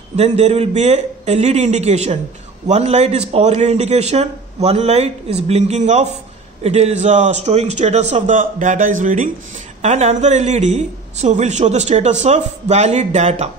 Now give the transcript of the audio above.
Then there will be a LED indication. One light is power LED indication, one light is blinking off, it is showing status of the data is reading, and another LED so will show the status of valid data.